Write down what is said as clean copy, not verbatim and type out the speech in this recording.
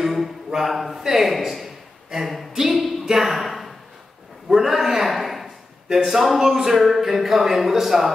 Rotten things. And deep down, we're not happy that some loser can come in with a